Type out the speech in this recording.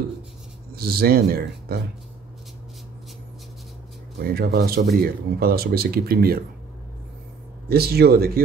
Zener, tá? Depois a gente vai falar sobre ele. Vamos falar sobre esse aqui primeiro. Esse diodo aqui,